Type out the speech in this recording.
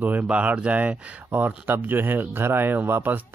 बाहर जाएं और तब जो है घर आएँ वापस।